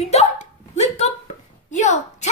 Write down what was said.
You don't look up your.